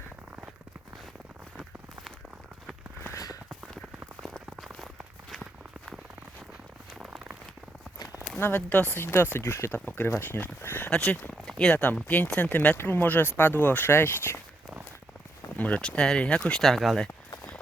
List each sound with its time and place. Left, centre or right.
3.1 s a sound: left
8.4 s speech: left
8.7 s speech: left
10.9 s speech: centre; by 14.4 s left
15.5 s speech: centre